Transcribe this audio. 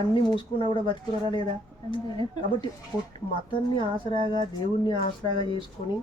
అన్నీ మూసుకున్నా కూడా బతుకున్నారా లేదా? కాబట్టి మతాన్ని ఆసరాగా, దేవుణ్ణి ఆసరాగా చేసుకొని.